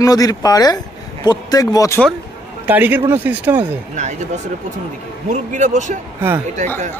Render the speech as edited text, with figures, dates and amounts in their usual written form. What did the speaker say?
নদীর পাড়ে প্রত্যেক বছর তারিখের কোনো সিস্টেম আছে? না, এই যে বছরের প্রথম দিকে মুরব্বীরা বসে, হ্যাঁ। এটা একটা।